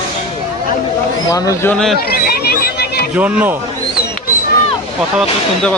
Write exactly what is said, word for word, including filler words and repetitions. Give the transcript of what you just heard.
মানুষজনের জন্য কথাবার্তা শুনতে।